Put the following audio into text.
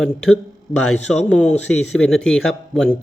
บันทึกบ่าย2โมง41นาทีครับวัน